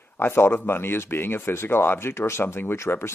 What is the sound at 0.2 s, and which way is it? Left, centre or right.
Speech, left.